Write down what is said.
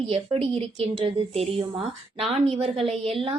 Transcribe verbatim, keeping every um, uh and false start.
எப்படி இருக்கின்றது தெரியுமா? நான் இவர்களையெல்லாம்.